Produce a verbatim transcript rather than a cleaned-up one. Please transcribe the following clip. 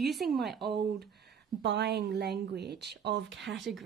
Using my old buying language of category.